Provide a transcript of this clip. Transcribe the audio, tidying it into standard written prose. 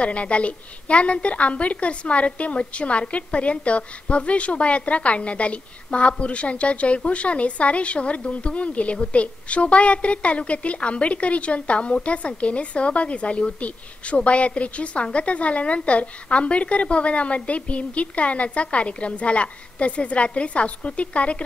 करण्यात आले. यानंतर आंबेडकर स्मारक ते मच्छी मार्केटपर्यंत भव्य शोभायात्रा काढण्यात आली. महापुरुषांच्या जयघोषाने सारे शहर दुमदुमून गेले होते. शोभायात्रेत तालुक्यातील आंबेडकरी जनता मोठ्या संख्येने सहभागी झाली होती. शोभायात्रेची सांगता झाल्यानंतर आंबेडकर भवनामध्ये भीमगीत गायनाचा कार्यक्रम झाला. तसेच रात्री सांस्कृतिक कार्यक्रम.